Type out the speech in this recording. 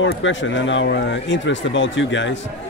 Our question and our interest about you guys.